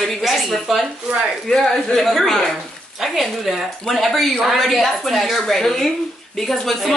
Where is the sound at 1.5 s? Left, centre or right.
Centre.